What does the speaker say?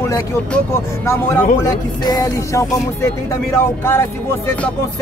Moleque, eu toco, na moral, moleque, cê é lixão. Como cê tenta mirar o cara se você só consegue.